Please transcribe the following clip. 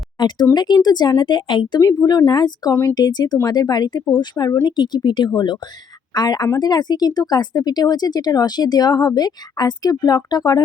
আর তোমরা কিন্তু জানাতে একদমই ভুলো না কমেন্টে যে তোমাদের বাড়িতে পৌষ পার্বণে কী কী পিঠে হলো। আর আমাদের আজকে কিন্তু কাস্তে পিঠে হয়েছে, যেটা রসে দেওয়া হবে। আজকে ব্লগটা করা।